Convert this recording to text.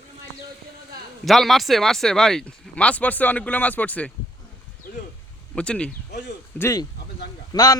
জাল মারছে মারছে ভাই, মাছ পড়ছে, অনেকগুলো মাছ পড়ছে, বুঝছেন নি? জি না।